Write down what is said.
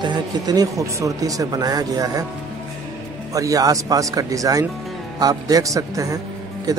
हैं कितनी खूबसूरती से बनाया गया है और ये आसपास का डिज़ाइन आप देख सकते हैं।